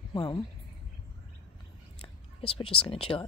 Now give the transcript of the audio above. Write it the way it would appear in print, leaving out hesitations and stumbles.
Well, I guess we're just going to chill out.